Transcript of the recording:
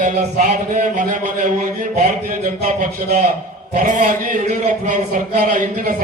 ಎಲ್ಲ ಸಾಧನೆ ಮನೆ ಮನೆ ಹೋಗಿ ಭಾರತೀಯ ಜನತಾ ಪಕ್ಷದ ಪರವಾಗಿ ಯಡಿಯೂರಪ್ಪನವರ ಸರ್ಕಾರ ಹಿಂದಿನ.